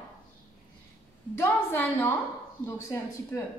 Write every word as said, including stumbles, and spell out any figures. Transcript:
Dans un an, donc c'est un petit peu.